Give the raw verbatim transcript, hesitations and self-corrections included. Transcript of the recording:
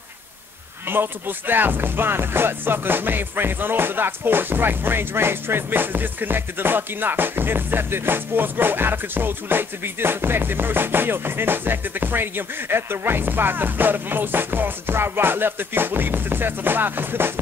Multiple styles combined to cut suckers, mainframes, unorthodox poets strike brain drains, transmissions disconnected, the lucky knocks intercepted, spores grow out of control, too late to be disinfected, mercy kill, intersected the cranium at the right spot, the flood of emotions caused a dry rot, left a few believers to testify to the.